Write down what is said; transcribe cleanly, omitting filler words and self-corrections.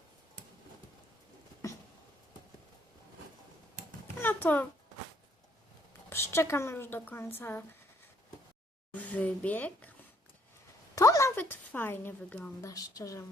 No to przeczekam już do końca wybieg. To nawet fajnie wygląda, szczerze.